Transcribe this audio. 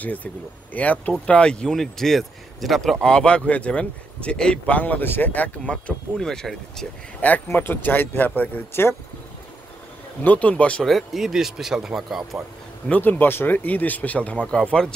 Dress এগুলো এতটা unique dress যেটা আপনারা অবাক হয়ে যাবেন যে এই বাংলাদেশে একমাত্র পূর্ণিমা শাড়ি দিচ্ছে, একমাত্র জাহিদ ভাই আপনাদেরকে দিচ্ছে নতুন বছরের ঈদ স্পেশাল ধামাকা অফার, নতুন বছরের ঈদ স্পেশাল ধামাকা অফার।